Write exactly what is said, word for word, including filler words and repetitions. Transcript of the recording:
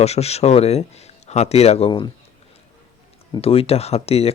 যশোর শহরে হাতির আগমন। দুইটা হাতি।